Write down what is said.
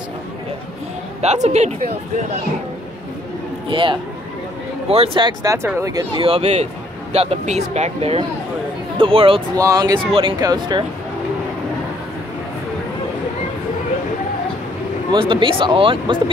Yeah. That's a good. Feels good up here. Yeah. Vortex, that's a really good view of it. Got the beast back there. The world's longest wooden coaster. Was the beast on? Was the